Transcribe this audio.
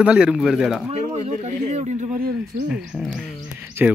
இருந்தாலும் எறும்பு வருதேடா. அப்படின்ற மாதிரியே இருந்துச்சு. சரி.